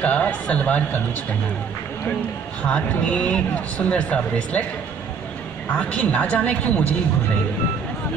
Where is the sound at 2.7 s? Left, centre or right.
Centre.